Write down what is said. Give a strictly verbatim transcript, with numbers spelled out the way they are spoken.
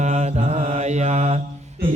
ทายา